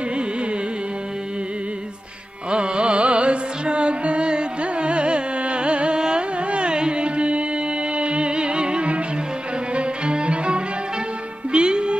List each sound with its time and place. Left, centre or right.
2.5 s music: right
9.8 s string section: right
11.5 s music: right